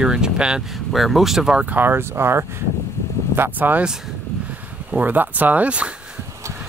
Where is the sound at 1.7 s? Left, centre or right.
Right.